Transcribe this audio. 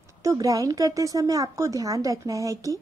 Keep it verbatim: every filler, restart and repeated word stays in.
तो ग्राइंड करते समय आपको ध्यान रखना है कि।